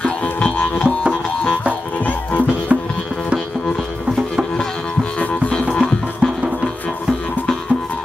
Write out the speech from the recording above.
(no speech)